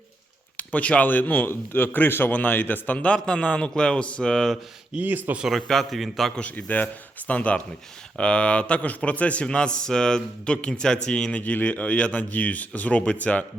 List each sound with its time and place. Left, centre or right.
0.5 s a man's voice: left
4.9 s speech: right
5.5 s a man's voice: centre
6.3 s a man's voice: left